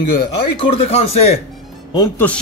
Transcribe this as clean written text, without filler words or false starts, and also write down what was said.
はい、これで完成。ほんと。